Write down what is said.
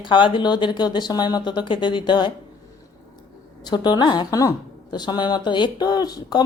খাওয়া দিল ওদেরকে, ওদের সময় মতো তো খেতে দিতে হয়, ছোট না এখনও, তো সময় মতো একটু কম।